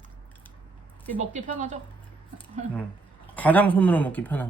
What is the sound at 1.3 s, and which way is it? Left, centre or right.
Speech, centre.